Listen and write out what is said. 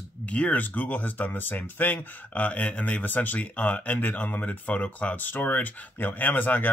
Years, Google has done the same thing, and they've essentially ended unlimited photo cloud storage. You know, Amazon got